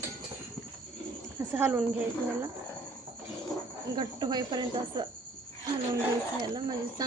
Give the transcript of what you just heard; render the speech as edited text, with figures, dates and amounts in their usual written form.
असं हलवून घ्यायचं ह्याला, घट्ट होईपर्यंत असं हलवून घ्यायचं ह्याला, म्हणजे.